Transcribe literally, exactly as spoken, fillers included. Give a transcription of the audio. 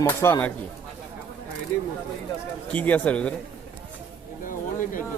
মশলা নাকি? কি কি আছে এর ভিতরে?